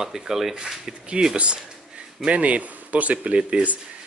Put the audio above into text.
Automatically it gives many possibilities.